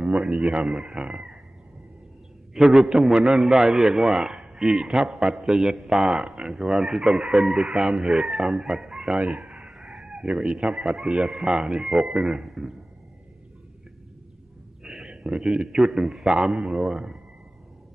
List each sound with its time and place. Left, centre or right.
0.3 s speech: right
2.5 s speech: centre
9.7 s chicken: centre
11.1 s speech: centre
11.9 s speech: centre
14.8 s a sound: centre
15.2 s speech: centre
15.6 s speech: centre